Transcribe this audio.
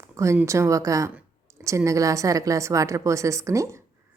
కొంచెం ఒక చిన్న గ్లాసు అర గ్లాసు వాటర్ పోసేసుకుని.